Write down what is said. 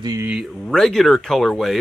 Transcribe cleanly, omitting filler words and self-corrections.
The regular colorway.